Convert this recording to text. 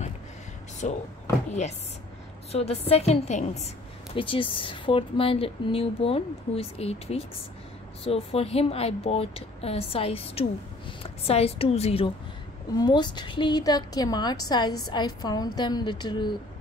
So yes, so the second things, which is for my newborn who is 8 weeks. So for him I bought size 2, size 20. Mostly the Kmart sizes, I found them little